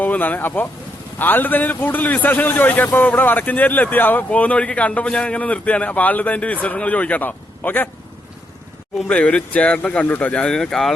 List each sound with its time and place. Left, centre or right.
0.0 s speech: left
9.0 s speech: centre